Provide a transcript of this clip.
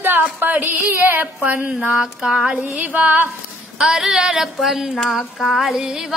पड़ी है पन्ना काली वा, अर पन्ना काली।